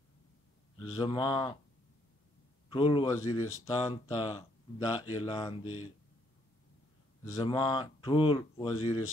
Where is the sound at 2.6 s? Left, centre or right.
Centre.